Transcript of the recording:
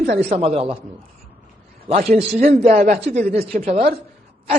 Kimsəni İslam adını aldatmırlar. Lakin sizin dəvətçi dediyiniz kimsələr.